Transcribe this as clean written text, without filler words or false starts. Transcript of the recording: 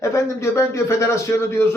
Efendim diyor ben diyor federasyonu diyor.